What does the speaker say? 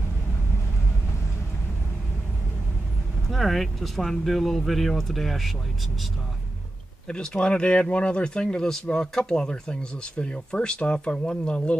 Alright, just wanted to do a little video with the dash lights and stuff. I just wanted to add one other thing to this, a couple other things to this video. First off, I won the little